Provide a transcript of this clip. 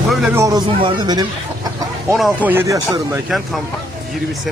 Böyle bir horozum vardı benim. 16-17 yaşlarındayken tam 20 sene.